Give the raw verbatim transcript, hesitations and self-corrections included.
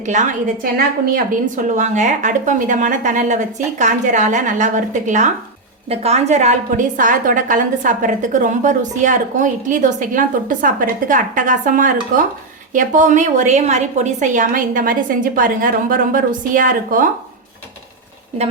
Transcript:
இதை சென்னாக்குனி அப்படின்னு சொல்லுவாங்க. அடுப்பை மிதமான தணலில் வச்சு காஞ்ச இறாலை நல்லா வறுத்துக்கலாம். இந்த காஞ்ச இறால் பொடி சாதத்தோட கலந்து சாப்பிட்றதுக்கு ரொம்ப ருசியாக இருக்கும். இட்லி தோசைக்கெலாம் தொட்டு சாப்பிட்றதுக்கு அட்டகாசமாக இருக்கும். எப்போவுமே ஒரே மாதிரி பொடி செய்யாமல் இந்த மாதிரி செஞ்சு பாருங்கள், ரொம்ப ரொம்ப ருசியாக இருக்கும். இந்த.